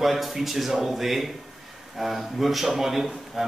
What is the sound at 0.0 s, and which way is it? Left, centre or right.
A man's voice, centre.